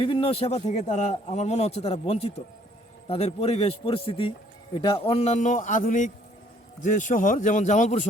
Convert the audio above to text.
বিভিন্ন সেবা থেকে তারা, আমার মনে হচ্ছে তারা বঞ্চিত। তাদের পরিবেশ পরিস্থিতি এটা অন্যান্য আধুনিক যে শহর, যেমন জামালপুর।